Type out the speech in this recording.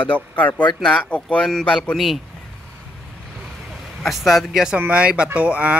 Do carport na o kon balcony. Hasta gya sa may bato.